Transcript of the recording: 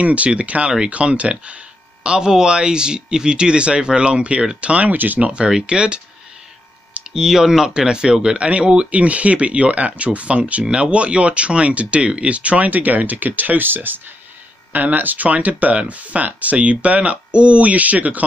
Into the calorie content. Otherwise, if you do this over a long period of time, which is not very good, you're not going to feel good and it will inhibit your actual function. Now, what you're trying to do is trying to go into ketosis, and that's trying to burn fat. So you burn up all your sugar.